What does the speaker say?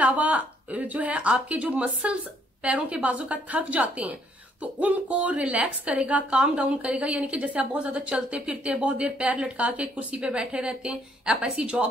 अलावा जो है आपके जो मसल्स पैरों के बाजू का थक जाते हैं तो उनको रिलैक्स करेगा, काम डाउन करेगा। यानी कि जैसे आप बहुत ज्यादा चलते फिरते हैं, बहुत देर पैर लटका के कुर्सी पे बैठे रहते हैं, आप ऐसी जॉब।